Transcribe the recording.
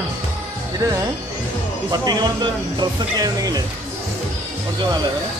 ഇത് പട്ടിണി കൊണ്ട് ഡ്രസ്സൊക്കെ ആയിരുന്നെങ്കിലേ കുറച്ച് നല്ലതാണ്.